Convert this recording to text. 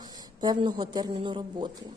певного терміну роботи.